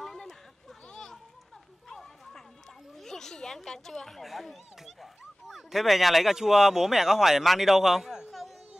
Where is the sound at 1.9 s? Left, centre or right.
Centre.